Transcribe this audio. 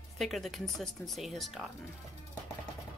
Thicker the consistency has gotten.